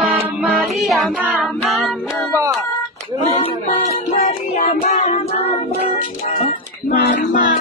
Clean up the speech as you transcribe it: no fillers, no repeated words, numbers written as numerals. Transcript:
Maria, mamma, mamma, Maria, mamma, mamma.